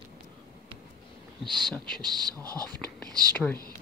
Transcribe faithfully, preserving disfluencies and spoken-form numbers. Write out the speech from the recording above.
It's such a soft mystery.